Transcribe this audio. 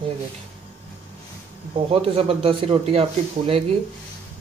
ये देखिए बहुत ही ज़बरदस्त रोटी आपकी फूलेगी।